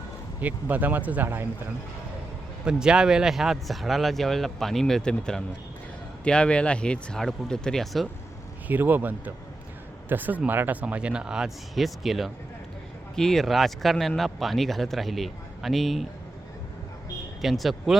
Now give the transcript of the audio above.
एक बदामाचं झाड आहे मित्रांनो. पण ज्या वेळेला ह्या झाडाला ज्या वेळेला पाणी मिळतं मित्रांनो, त्यावेळेला हे झाड कुठेतरी असं हिरवं बनतं. तसंच मराठा समाजानं आज हेच केलं की राजकारण्यांना पाणी घालत राहिले आणि त्यांचं कुळ.